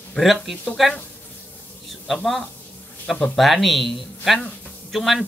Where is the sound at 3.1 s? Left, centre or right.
Centre.